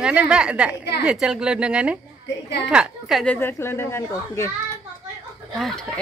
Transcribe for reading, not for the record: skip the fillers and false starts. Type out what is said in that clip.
Ngene, Mbak, ndak jajal gelondongane? Gak jajal gelondonganku. Nggih. Aduh.